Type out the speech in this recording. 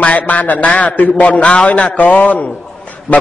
ម៉ែបានណាទិសបុណ្យឲ្យណាកូន។